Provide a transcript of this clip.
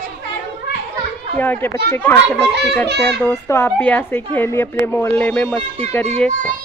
यहाँ के बच्चे कैसे मस्ती करते हैं। दोस्तों आप भी ऐसे खेलिए, अपने मोहल्ले में मस्ती करिए।